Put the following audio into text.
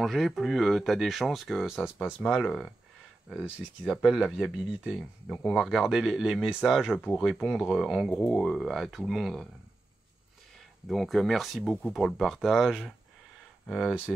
Plus tu as des chances que ça se passe mal. C'est ce qu'ils appellent la viabilité. Donc on va regarder les messages pour répondre en gros à tout le monde. Donc merci beaucoup pour le partage. C'est